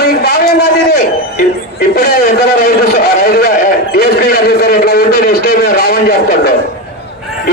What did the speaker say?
మీకు భావ్యం కాదు ఇది. ఇప్పుడే ఎంత రైతు డిఎస్పీ గారు చెప్పారు, ఇట్లా ఉంటే నెక్స్ట్ టైం మేము రామని చెప్తుండ్రు.